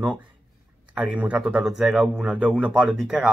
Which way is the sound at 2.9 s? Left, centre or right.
Centre.